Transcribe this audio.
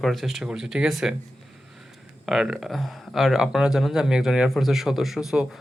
করার চেষ্টা করছি, ঠিক আছে? আর আর আপনারা জানেন যে আমি একজন এয়ারফোর্সের সদস্য, সো।